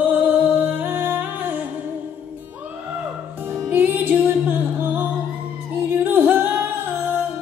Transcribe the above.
I need you in my arms, need you to hold.